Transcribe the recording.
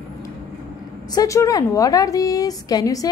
So children, what are these? Can you say?